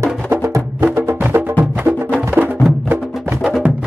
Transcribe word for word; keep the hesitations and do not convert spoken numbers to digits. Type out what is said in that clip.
(no speech)